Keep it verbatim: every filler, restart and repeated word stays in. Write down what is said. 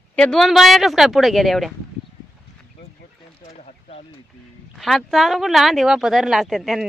त्या दोन बाया कस काय पुढे गेल्या एवढ्या? हात चालू कुठला आंधी वापर धरला असते त्यांनी.